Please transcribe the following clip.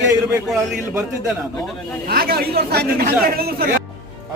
ಇರಬೇಕು ಅಂದ್ರೆ ಇಲ್ಲಿ ಬರ್ತಿದ್ದೆ ನಾನು. ಆಗ 5 ವರ್ಷ ಆಯ್ತು ಅಂತ ಹೇಳಿದ್ರು ಸರ್.